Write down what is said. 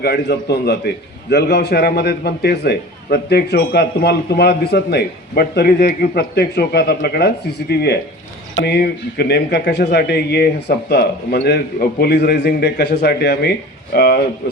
गाडी जप्त होऊन जाते. जळगाव शहरामध्ये पण तेच आहे. प्रत्येक चौकात तुम्हाला तुम्हाला दिसत नाही, बट तरी देखील प्रत्येक चौकात आपल्याकडे CCTV आहे. आम्ही नेमका कशासाठी ये सप्ताह म्हणजे police raising day कशासाठी आम्ही?